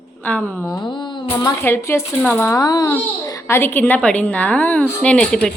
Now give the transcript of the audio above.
అమ్మో, మమ్మకి హెల్ప్ చేస్తున్నావా? అది కింద పడిందా? నేను ఎత్తి.